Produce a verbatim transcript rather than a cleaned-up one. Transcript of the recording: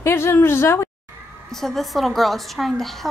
Isn't Zoe? So this little girl is trying to help.